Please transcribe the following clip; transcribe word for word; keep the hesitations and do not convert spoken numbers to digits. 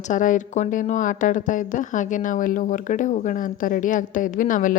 ಸರ ಇಟ್ಕೊಂಡೇನೋ ಆಟ ಆಡ್ತಾ ಇದ್ದ. ಹಾಗೆ ನಾವೆಲ್ಲೋ ಹೊರಗಡೆ ಹೋಗೋಣ ಅಂತ ರೆಡಿ ಆಗ್ತಾ ಇದ್ವಿ ನಾವೆಲ್ಲ.